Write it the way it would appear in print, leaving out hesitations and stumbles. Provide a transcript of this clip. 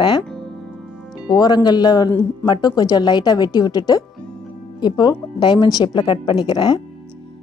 ஓரங்களில் மட்டும் கொஞ்சம் லைட்டாக வெட்டி விட்டுட்டு இப்போது டைமண்ட் ஷேப்பில் கட் பண்ணிக்கிறேன்.